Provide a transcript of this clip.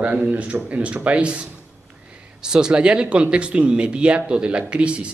En nuestro país. Soslayar el contexto inmediato de la crisis.